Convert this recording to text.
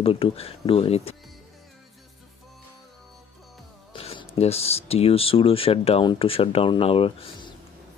Able to do anything. Just use sudo shutdown to shut down our.